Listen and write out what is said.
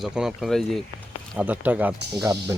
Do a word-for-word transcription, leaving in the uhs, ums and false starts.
যখন আপনারা এই যে আদারটা গাঁটবেন।